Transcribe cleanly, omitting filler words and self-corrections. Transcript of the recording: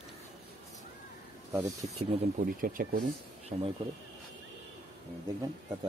তাদের ঠিক ঠিক মতন পরিচর্যা করুন সময় করে, দেখবেন তাতে।